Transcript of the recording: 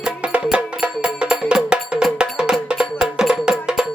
शिखरावरची.